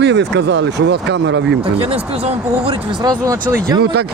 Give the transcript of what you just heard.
Ви сказали, що у вас камера вімкнена? Так я не встиг з вами поговорити, ви зразу почали. Я Ну так.